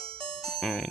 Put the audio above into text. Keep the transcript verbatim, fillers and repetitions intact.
Alright.